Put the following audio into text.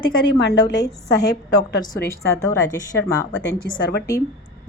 अधिकारी मांडवले साहेब, डॉक्टर सुरेश जाधव, राजेश शर्मा व त्यांची सर्व टीम.